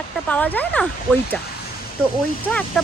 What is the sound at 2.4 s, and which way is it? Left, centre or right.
Speech, centre.